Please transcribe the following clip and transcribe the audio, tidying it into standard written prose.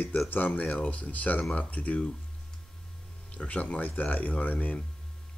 The thumbnails and set them up to do or something like that, you know what I mean?